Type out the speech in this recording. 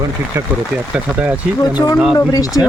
ঠিকঠাক করে তুই একটা ছাতায় আছিস, প্রচন্ড বৃষ্টি।